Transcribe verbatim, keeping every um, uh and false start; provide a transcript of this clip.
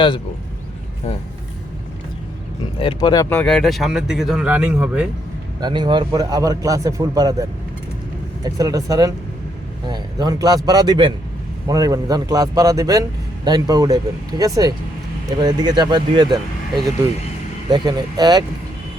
আসবো। হ্যাঁ, হুম, এরপরে আপনার গাড়িটা সামনের দিকে যখন রানিং হবে, রানিং হওয়ার পরে আবার ক্লাসে ফুল পাড়া দেন, অ্যাক্সেলেটার ছাড়েন। হ্যাঁ, যখন ক্লাস পাড়া দিবেন, মনে রাখবেন, যখন ক্লাস পাড়া দিবেন ডাইন পা উঠাইবেন, ঠিক আছে? এবার এদিকে চাপায় দুইয়ে দেন, এই যে দুই, দেখেন এক।